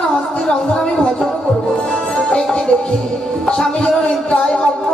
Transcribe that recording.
হস্তের রন্ধন আমি ভজন করবো। একে দেখি স্বামী যেন নিদ্রায় মগ্ন।